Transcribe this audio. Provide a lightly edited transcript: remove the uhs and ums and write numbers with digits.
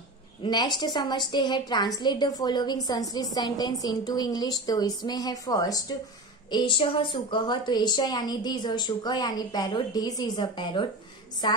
Next समझते हैं translate the following Sanskrit sentence into English. तो इसमें है फर्स्ट एषः शुकः, तो एष यानी दिस और शुक यानी parrot, this is a parrot.